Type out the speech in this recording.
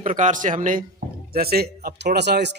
प्रकार से हमने जैसे अब थोड़ा सा इसके।